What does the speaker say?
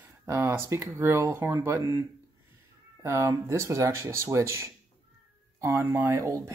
Speaker grill, horn button. This was actually a switch on my old.